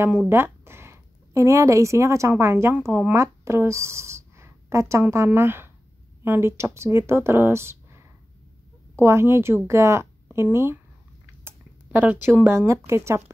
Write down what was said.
Muda. Ini ada isinya kacang panjang, tomat, terus kacang tanah yang dicop segitu, terus kuahnya juga ini tercium banget kecap.